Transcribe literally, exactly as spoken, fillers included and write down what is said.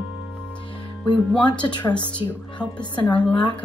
We want to trust you. Help us in our lack